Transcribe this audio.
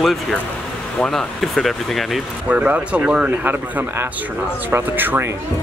Live here. Why not? I can fit everything I need. We're about to learn how to become astronauts. We're about to train.